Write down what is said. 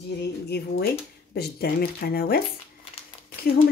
ديري giveaway باش تدعمي القنوات. قلت لهم.